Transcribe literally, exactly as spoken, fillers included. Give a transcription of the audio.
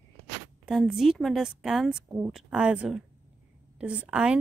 Dann sieht man das ganz gut. Also, das ist ein